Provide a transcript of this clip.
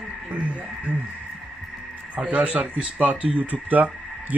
Arkadaşlar, ispatı YouTube'da.